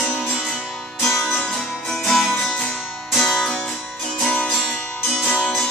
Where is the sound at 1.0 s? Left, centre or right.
Centre.